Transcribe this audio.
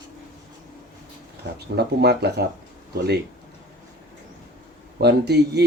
ครับสำหรับผู้มักล่ะครับ ตัวเลข วันที่